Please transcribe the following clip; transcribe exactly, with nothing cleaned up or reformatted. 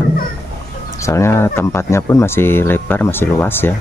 Soalnya tempatnya pun masih lebar, masih luas ya.